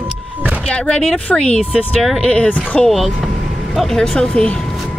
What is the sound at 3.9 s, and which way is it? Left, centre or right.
Speech, centre.